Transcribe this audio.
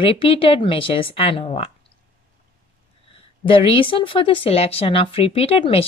Repeated measures ANOVA. The reason for the selection of repeated measures